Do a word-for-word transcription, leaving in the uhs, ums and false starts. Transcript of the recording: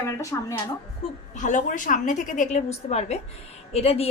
ক্যামেরাটা সামনে আনো, খুব ভালো করে সামনে থেকে দেখলে বুঝতে পারবে। এটা দিয়ে।